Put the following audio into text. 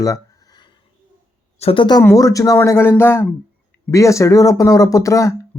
ಸತತ ಮೂರು ಚುನಾವಣೆಗಳಿಂದ BS ಯಡಿಯೂರಪ್ಪನವರ ಪುತ್ರ.